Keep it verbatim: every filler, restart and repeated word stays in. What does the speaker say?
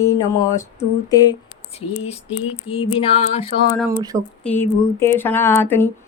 নমস্তুতে। শ্রী স্থিতি বিনাশনং শক্তিভূতে সনাতনী।